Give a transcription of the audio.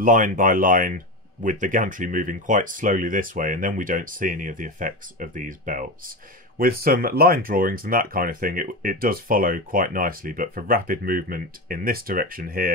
Line by line, with the gantry moving quite slowly this way, and then we don't see any of the effects of these belts. With some line drawings and that kind of thing, it does follow quite nicely, but for rapid movement in this direction here,